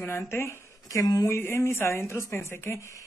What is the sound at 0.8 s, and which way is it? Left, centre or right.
Speech, left.